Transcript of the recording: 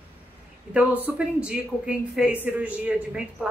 Então eu super indico quem fez cirurgia de mentoplastia.